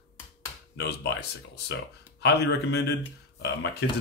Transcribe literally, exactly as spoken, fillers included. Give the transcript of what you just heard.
knows bicycles. So highly recommended. Uh, my kids